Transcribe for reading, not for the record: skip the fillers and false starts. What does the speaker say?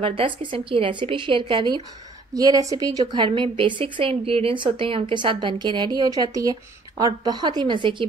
ज़बरदस्त किस्म की रेसिपी शेयर कर रही हूँ। ये रेसिपी जो घर में बेसिक से इंग्रेडिएंट्स होते हैं उनके साथ बन के रेडी हो जाती है और बहुत ही मज़े की।